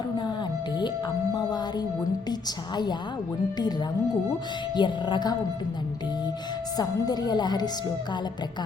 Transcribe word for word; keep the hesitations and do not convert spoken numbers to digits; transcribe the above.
అంటే అమ్మవారి ఒంటి ఛాయ, ఒంటి రంగు ఎర్రగా ఉంటుందండి. సౌందర్య లహరి శ్లోకాల ప్రకారం.